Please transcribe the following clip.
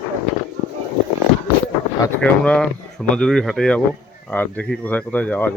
আজকে আমরা সোনাঝুরির হাটে যাব আর দেখি কোথায় কোথায় যাওয়া যায়।